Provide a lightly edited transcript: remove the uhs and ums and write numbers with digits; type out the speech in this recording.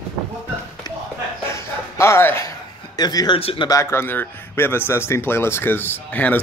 All right. If you heard shit in the background there, we have a Sesting playlist because Hannah's